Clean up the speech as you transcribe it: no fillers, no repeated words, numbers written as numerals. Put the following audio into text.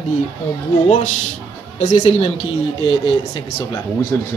Yon gwo wòch. Èske se li menm ki Sen Kristòf la? Wi, se li.